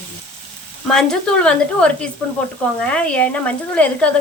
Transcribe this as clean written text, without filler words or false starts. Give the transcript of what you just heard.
மஞ்சத்தூள் வந்துட்டு 1 டீஸ்பூன் போட்டுக்கோங்க. ஏன்னா மஞ்சத்தூள் எதுக்காக